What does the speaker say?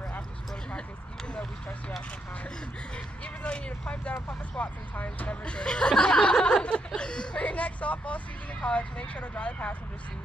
After school to practice, even though we stress you out sometimes. Even though you need to pipe down and pump a squat sometimes, never change. For your next softball season in college, make sure to dry the passenger seat.